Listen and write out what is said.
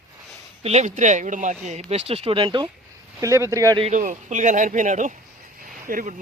పిల్లే బిత్రే వీడు మాకు best student. పిల్లే బిత్రిగాడు వీడు ఫుల్గా నానిపోయినాడు. Very good.